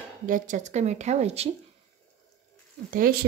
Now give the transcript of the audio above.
गॅसच्याच कमी ठेवायची. ते.